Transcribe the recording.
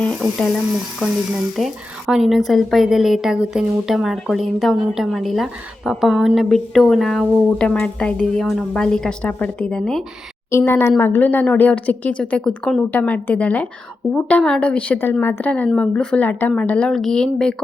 ಊಟ ಎಲ್ಲ ಮುಗಿಸ್ಕೊಂಡಿದ್ನಂತೆ. ಅವ್ನು ಇನ್ನೊಂದು ಸ್ವಲ್ಪ ಇದೆ, ಲೇಟಾಗುತ್ತೆ, ನೀವು ಊಟ ಮಾಡ್ಕೊಳ್ಳಿ ಅಂತ ಅವ್ನು ಊಟ ಮಾಡಿಲ್ಲ. ಪಾಪ ಅವನ್ನ ಬಿಟ್ಟು ನಾವು ಊಟ ಮಾಡ್ತಾಯಿದ್ದೀವಿ. ಅವನೊಬ್ಬ ಅಲ್ಲಿ ಕಷ್ಟಪಡ್ತಿದ್ದಾನೆ. ಇನ್ನು ನನ್ನ ಮಗಳನ್ನ ನೋಡಿ, ಅವ್ರ ಚಿಕ್ಕಿ ಜೊತೆ ಕುತ್ಕೊಂಡು ಊಟ ಮಾಡ್ತಿದ್ದಾಳೆ. ಊಟ ಮಾಡೋ ವಿಷಯದಲ್ಲಿ ಮಾತ್ರ ನನ್ನ ಮಗಳು ಫುಲ್ ಹಠ ಮಾಡಲ್ಲ. ಅವ್ಳಿಗೆ ಏನು ಬೇಕೋ.